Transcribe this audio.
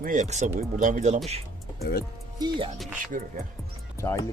Ya kısa boyu. Buradan vidalamış. Evet. İyi yani, iş görür ya. Cahillik.